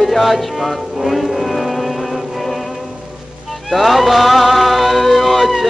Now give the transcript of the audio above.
Ячка твоєго. Вставай, отче.